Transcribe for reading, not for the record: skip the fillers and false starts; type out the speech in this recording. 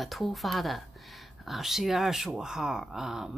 突发的啊，10月25号啊。